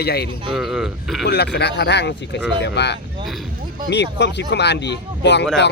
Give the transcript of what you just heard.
ใหญ่นี่ อืมอืม คนลักษณะท่าทางสิก็สิแบบว่า มีความคิดความอ่านดีปองปอง